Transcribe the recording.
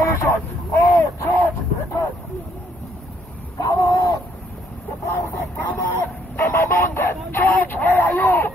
Oh, church, repent. Come on. The Bible said, come out from among them. Church, where are you?